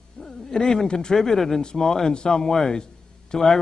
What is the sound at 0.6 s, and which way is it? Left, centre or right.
Speech, centre.